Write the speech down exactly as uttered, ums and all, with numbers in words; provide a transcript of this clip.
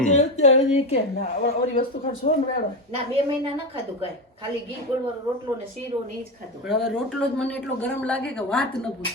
અત્યારે કે ના ઓલી વસ્તુ ખાન સો ને વેળો. ના, બે મહિના ન ખાધું કઈ, ખાલી ઘી ગોળવાળો રોટલો ને શીરો ને ઈ જ ખાધું. પણ હવે રોટલો જ મને એટલો ગરમ લાગે કે વાત ન પૂછ.